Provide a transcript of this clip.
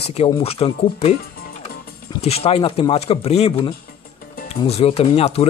Esse aqui é o Mustang Coupé, que está aí na temática Brembo, né? Vamos ver outra miniatura.